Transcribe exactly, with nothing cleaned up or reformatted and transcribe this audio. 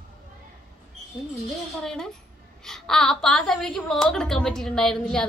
എന്താ ഞാൻ പറയണേ? ആ, അപ്പം ആ ടൈമിലേക്ക് വ്ളോഗ് എടുക്കാൻ പറ്റിയിട്ടുണ്ടായിരുന്നില്ല.